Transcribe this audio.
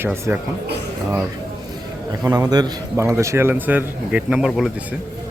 আছি এখন। আর এখন আমাদের বাংলাদেশ এয়ারলাইন্সের গেট নাম্বার বলে দিছে।